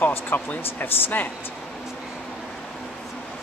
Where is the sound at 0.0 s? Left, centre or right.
Left.